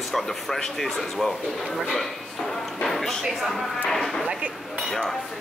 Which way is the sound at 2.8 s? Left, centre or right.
Centre.